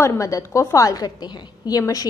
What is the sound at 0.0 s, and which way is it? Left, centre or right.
A woman's voice, left.